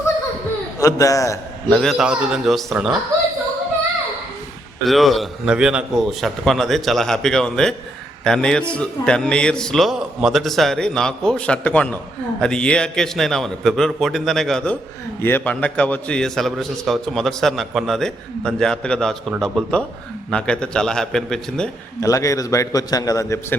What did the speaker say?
వద్దా? నవ్య తాగుతుందని చూస్తున్నాను. ఈరోజు నవ్య నాకు షర్ట్ కొన్నది, చాలా హ్యాపీగా ఉంది. 10 ఇయర్స్లో మొదటిసారి నాకు షర్ట్ కొన్నాం. అది ఏ అకేషన్ అయినా అవను, ఫిబ్రవరి 14 అనే కాదు, ఏ పండగ కావచ్చు, ఏ సెలబ్రేషన్స్ కావచ్చు, మొదటిసారి నాకు కొన్నది. తను జాగ్రత్తగా దాచుకున్న డబ్బులతో. నాకైతే చాలా హ్యాపీ అనిపించింది. ఎలాగ ఈరోజు బయటకు వచ్చాం కదా అని చెప్పేసి.